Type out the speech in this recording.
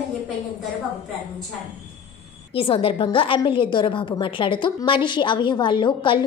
MLA Pendem Dorababu ప్రారంభించారు. ఈ సందర్భంగా ఎమ్మెల్యే దొరబాబు మాట్లాడుతూ మనిషి అవయవాల్లో కళ్ళు